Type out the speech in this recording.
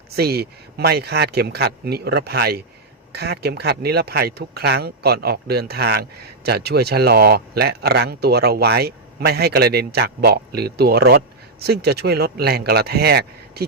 4. ไม่คาดเข็มขัดนิรภัย คาดเข็มขัดนิรภัยทุกครั้งก่อนออกเดินทาง จะช่วยชะลอและรั้งตัวเราไว้ ไม่ให้กระเด็นจากเบาะหรือตัวรถ ซึ่งจะช่วยลดแรงกระแทกที่